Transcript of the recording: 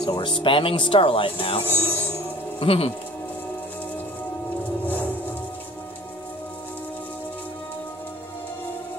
So we're spamming Starlight now.